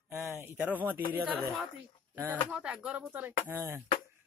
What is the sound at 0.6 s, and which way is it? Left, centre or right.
Speech, right.